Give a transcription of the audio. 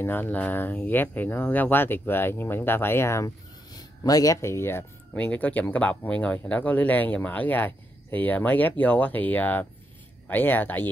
Nên là ghép thì nó quá tuyệt vời, nhưng mà chúng ta phải mới ghép thì nguyên cái có chùm cái bọc mọi người đó có lưới len và mở ra thì mới ghép vô thì phải tại vì.